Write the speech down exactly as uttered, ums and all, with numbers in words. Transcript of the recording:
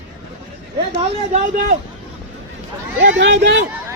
ए धाव रे, धाव धाव, ए धाव धाव.